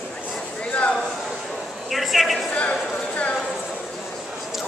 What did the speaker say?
Stay low. 30 seconds.